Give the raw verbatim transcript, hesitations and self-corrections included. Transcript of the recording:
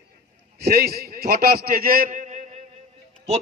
সেই ছটা স্টেজের।